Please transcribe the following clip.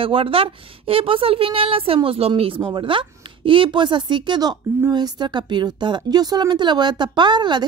A guardar. Y pues al final hacemos lo mismo, ¿verdad? Y pues así quedó nuestra capirotada. Yo solamente la voy a tapar, la dejo.